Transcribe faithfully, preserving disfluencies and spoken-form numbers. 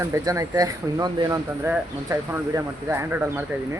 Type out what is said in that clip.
ಬೇಜಾನೈತೆ. ಇನ್ನೊಂದು ಏನು ಅಂತಂದರೆ, ಮುಂಚೆ ಐಫೋನಲ್ಲಿ ವೀಡಿಯೋ ಮಾಡ್ತಿದ್ದೆ, ಆ್ಯಂಡ್ರಾಯ್ಡಲ್ಲಿ ಮಾಡ್ತಾಯಿದ್ದೀನಿ.